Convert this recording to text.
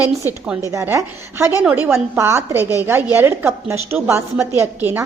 ನೆನೆಸಿಟ್ಕೊಂಡಿದ್ದಾರೆ. ಹಾಗೆ ನೋಡಿ, ಒಂದು ಪಾತ್ರೆಗೆ ಈಗ 2 ಕಪ್ನಷ್ಟು ಬಾಸ್ಮತಿ ಅಕ್ಕಿನ.